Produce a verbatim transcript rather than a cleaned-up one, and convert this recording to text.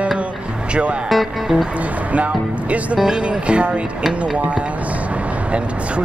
Joanne. Now, is the meaning carried in the wires and through